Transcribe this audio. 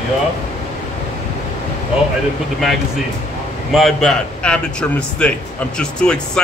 Off. Oh, I didn't put the magazine. My bad. Amateur mistake. I'm just too excited.